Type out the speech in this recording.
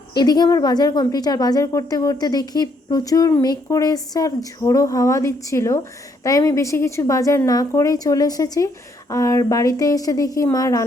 এদিকে আমার বাজার কমপ্লিট। আর বাজার করতে করতে দেখি প্রচুর মেঘ করে এসছে আর ঝোড়ো হাওয়া দিচ্ছিল, তাই আমি বেশি কিছু বাজার না করেই চলে এসেছি। আর বাড়িতে এসে দেখি মা।